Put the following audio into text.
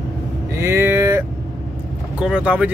E como eu tava